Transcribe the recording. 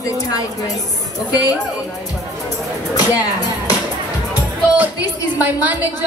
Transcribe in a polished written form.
The Tigress, okay? Yeah. So this is my manager.